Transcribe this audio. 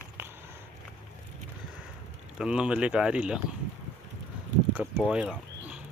ഇതൊന്നും വലിയ കാര്യമില്ല, ഒക്കെ പോയതാണ്.